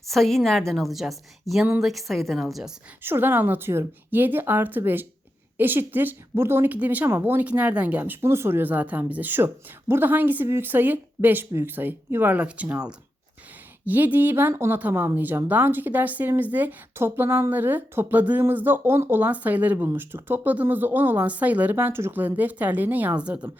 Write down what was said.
Sayıyı nereden alacağız? Yanındaki sayıdan alacağız. Şuradan anlatıyorum. 7 artı 5 eşittir. Burada 12 demiş ama bu 12 nereden gelmiş? Bunu soruyor zaten bize. Şu. Burada hangisi büyük sayı? 5 büyük sayı. Yuvarlak içine aldım. 7'yi ben 10'a tamamlayacağım. Daha önceki derslerimizde toplananları topladığımızda 10 olan sayıları bulmuştuk. Topladığımızda 10 olan sayıları ben çocukların defterlerine yazdırdım.